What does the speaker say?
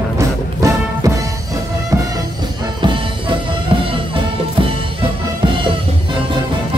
(no speech)